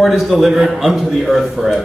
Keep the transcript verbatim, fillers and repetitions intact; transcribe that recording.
Is delivered unto the earth forever.